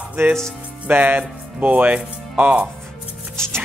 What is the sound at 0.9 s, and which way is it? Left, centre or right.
Speech, right.